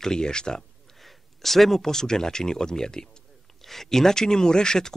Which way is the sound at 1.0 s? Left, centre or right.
Centre.